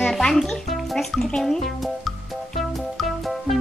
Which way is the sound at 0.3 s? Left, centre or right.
Centre.